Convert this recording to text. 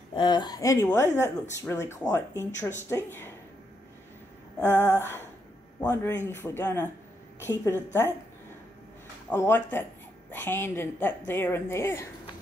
Anyway, that looks really quite interesting. Wondering if we're going to keep it at that. I like that hand and that there and there.